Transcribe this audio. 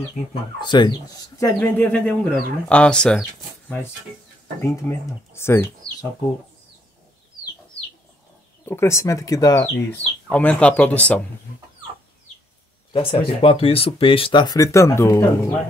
Pinto não. Sei. Se quiser de vender, vender um grande, né? Ah, certo. Mas pinto mesmo não. Sei. Só por... O crescimento aqui da... Isso. Aumentar a produção. Tá certo. Enquanto isso, o peixe está fritando. Tá fritando.